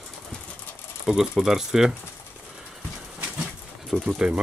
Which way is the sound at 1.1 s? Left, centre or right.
Centre.